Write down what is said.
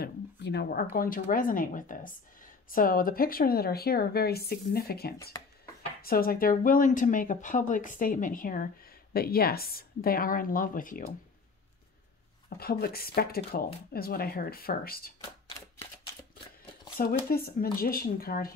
You know, are going to resonate with this. So the pictures that are here are very significant. So it's like they're willing to make a public statement here that yes, they are in love with you. A public spectacle is what I heard first. So with this Magician card